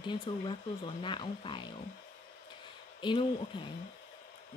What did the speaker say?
Dental records are not on file. Okay.